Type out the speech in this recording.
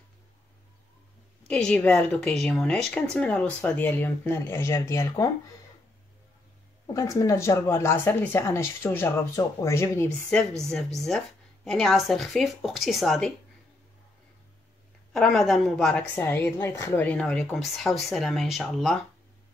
كيجي بارد وكيجي منعش. كنتمنى الوصفة ديال اليوم تنال الإعجاب ديالكم، وكنتمنى تجربوا هذا العصير اللي تا أنا شفتو وجربته وعجبني بزاف بزاف بزاف، يعني عصير خفيف واقتصادي. رمضان مبارك سعيد، الله يدخلوا علينا وعليكم بالصحة والسلامة ان شاء الله.